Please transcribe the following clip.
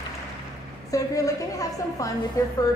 So if you're looking to have some fun with your fur